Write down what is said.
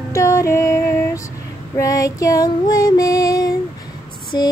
Daughters, bright young women.